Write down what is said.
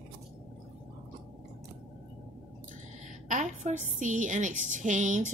I foresee an exchange